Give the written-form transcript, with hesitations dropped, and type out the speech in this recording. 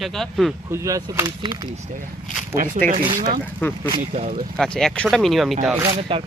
টাকা, খুচরা আছে 25 থেকে 30 টাকা। 25 থেকে 30 টাকা। নিতে হবে। আচ্ছা, 100টা মিনিমাম নিতে হবে। এখানে।